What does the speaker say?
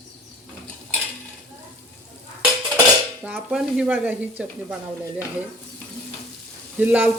तर आपण ही बघा ही चटणी बनवलेली आहे. ही लाल.